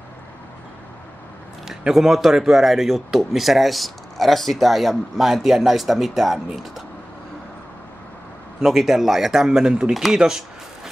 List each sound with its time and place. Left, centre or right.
1.7 s speech: centre
8.5 s speech: centre
9.6 s speech: centre